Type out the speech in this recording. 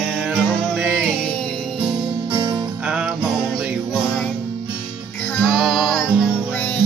On me. I'm only one call away.